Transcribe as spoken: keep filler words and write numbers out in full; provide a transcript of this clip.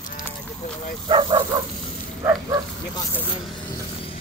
À, giới thiệu đây. Như con tự nhiên.